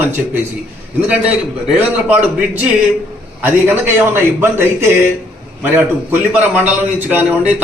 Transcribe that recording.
అని చెప్పేసి. ఎందుకంటే రేవేంద్రపాడు బ్రిడ్జి అది కనుక ఏమన్నా ఇబ్బంది అయితే మరి అటు కొల్లిపర మండలం నుంచి కానివ్వండి,